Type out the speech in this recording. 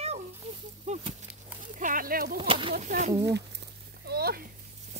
ขาดแล้ว บ่ฮอดรถซ้ำ โอ้ โอ้ย